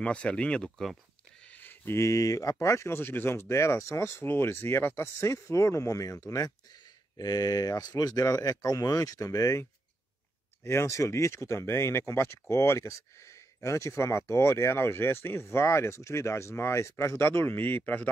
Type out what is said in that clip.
Marcelinha do Campo. E a parte que nós utilizamos dela são as flores, e ela está sem flor no momento, né? As flores dela é calmante também, é ansiolítico também, né? Combate cólicas, é anti-inflamatório, é analgésico, tem várias utilidades, mas para ajudar a dormir, para ajudar